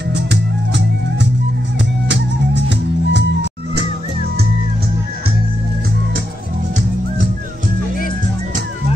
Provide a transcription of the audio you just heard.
(no speech)